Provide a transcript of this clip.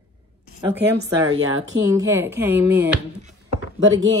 Okay, I'm sorry, y'all. King Cat came in. But again,